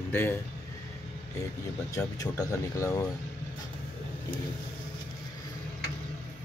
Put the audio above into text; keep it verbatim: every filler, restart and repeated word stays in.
अंडे हैं, एक ये बच्चा भी छोटा सा निकला हुआ है। ये।